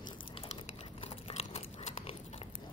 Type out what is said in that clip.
(no speech)